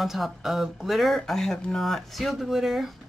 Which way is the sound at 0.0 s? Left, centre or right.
Centre.